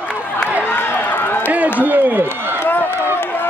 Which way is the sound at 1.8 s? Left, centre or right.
Right.